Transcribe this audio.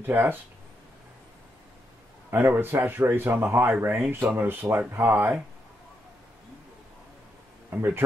Test. I know it saturates on the high range, so I'm going to select high. I'm going to